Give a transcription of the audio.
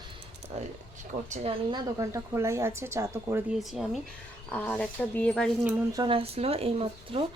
কী করছে জানি না, দোকানটা খোলাই আছে, চা তো করে দিয়েছি আমি। আর একটা বিয়ে বাড়ির নিমন্ত্রণ আসলো এইমাত্র।